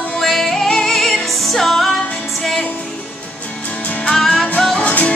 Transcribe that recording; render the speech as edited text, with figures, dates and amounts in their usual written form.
Way to start the day. I go.